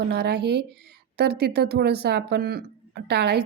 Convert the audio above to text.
होणार आहे. तर तिथं थोडंसं आपण टाळायचं.